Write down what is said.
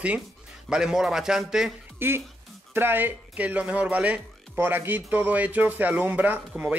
Así, ¿vale? Mola bastante. Y trae, que es lo mejor, ¿vale? Por aquí todo hecho se alumbra, como veis.